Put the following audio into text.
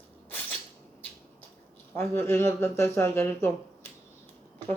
Kaso ingat lang tayo sa ganito.